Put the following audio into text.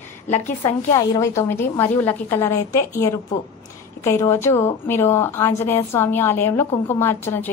Lucky సంఖ్య 29 మరియు lucky colour అయితే ఎరుపు. ఇక ఈరోజు మీరు ఆంజనేయ స్వామి ఆలయంలో కుంకుమార్చన.